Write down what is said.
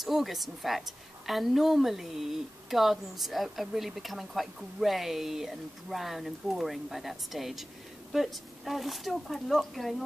August, in fact, and normally gardens are really becoming quite grey and brown and boring by that stage. But there's still quite a lot going